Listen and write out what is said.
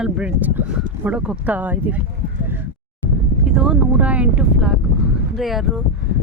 Bridge ನೋಡೋಕೆ ಹೋಗ್ತಾ ಇದ್ದೀವಿ. ಇದು 108 ಫ್ಲಾಗ್ ಅಂದರೆ ಯಾರು.